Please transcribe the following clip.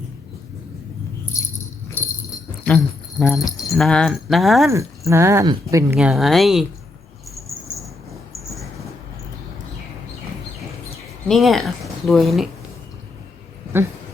นั่นนั่นนั่นนั่นเป็นไง นี่ไงดูอย่างนี้